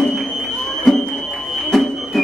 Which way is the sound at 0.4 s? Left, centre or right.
Centre.